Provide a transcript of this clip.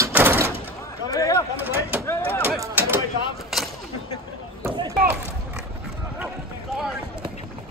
Coming in, coming late. Away, Tom.